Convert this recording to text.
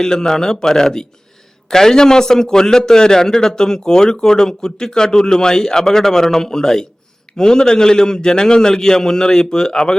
ഇല്ലെന്നാണ് പരാതി. കഴിഞ്ഞ മാസം കൊല്ലത്ത് രണ്ടിടത്തും കോഴിക്കോടും കുറ്റിക്കാട്ടൂരിലുമായി അപകടമരണം ഉണ്ടായി. മൂന്നിടങ്ങളിലും ജനങ്ങൾ നൽകിയ മുന്നറിയിപ്പ്.